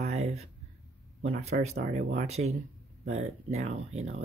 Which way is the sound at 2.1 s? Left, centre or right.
Right.